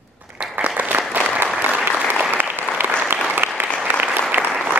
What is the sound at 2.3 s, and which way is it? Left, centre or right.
Applause, right.